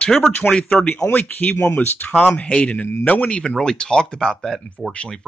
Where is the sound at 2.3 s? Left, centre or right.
Left.